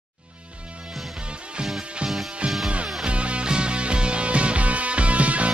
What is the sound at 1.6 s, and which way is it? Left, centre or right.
Music, right.